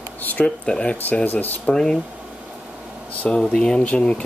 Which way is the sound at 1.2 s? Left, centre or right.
Left.